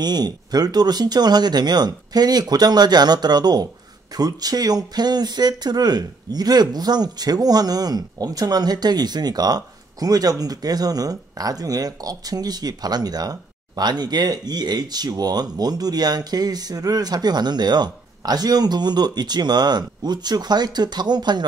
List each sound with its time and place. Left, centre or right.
0.0 s speech: right